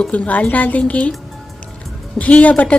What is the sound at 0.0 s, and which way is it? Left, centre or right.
A woman's voice, left.